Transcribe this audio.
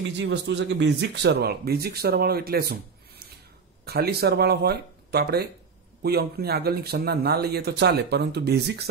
બીજી વસ્તુ છે કે બેઝિક સરવાળો. બેઝિક સરવાળો એટલે શું? ખાલી સરવાળો હોય તો આપણે કોઈ અંકની આગળની ક્ષણના ના લઈએ તો ચાલે, પરંતુ બેઝિક.